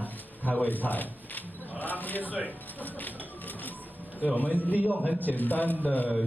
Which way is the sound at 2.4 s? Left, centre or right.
Left.